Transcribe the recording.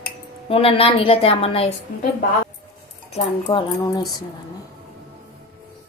నూనెన్నా నీళ్ళ తేమన్నా వేసుకుంటే బాగా ఇట్లా అనుకోవాలి నూనె వేసిన దాన్ని.